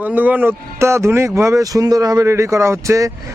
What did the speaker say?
বন্ধুগণ, অত্যাধুনিকভাবে সুন্দরভাবে রেডি করা হচ্ছে।